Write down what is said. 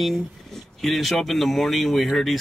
He didn't show up in the morning. We heard he